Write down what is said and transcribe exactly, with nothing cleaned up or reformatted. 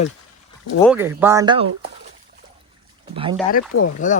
हो गे भांडा हो भांडा. अरे पोरा.